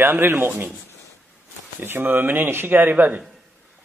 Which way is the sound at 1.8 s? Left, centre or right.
Right.